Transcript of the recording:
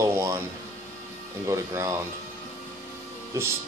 One and go to ground. Just